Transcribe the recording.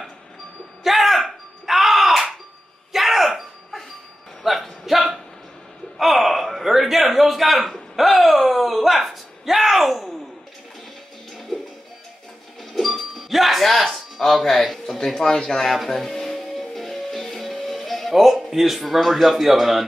Get him! Ah! Get him! Left, jump! Oh, we're gonna get him. You almost got him. Oh, left. Yo! Yes! Yes! Okay, something funny's gonna happen. Oh, he just remembered he left the oven on.